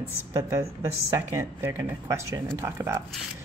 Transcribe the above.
But the second they're going to question and talk about.